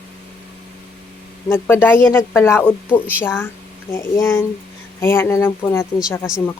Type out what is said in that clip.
Nagpadaya, nagpalaod po siya. Kaya yan, hayaan na lang po natin siya kasi.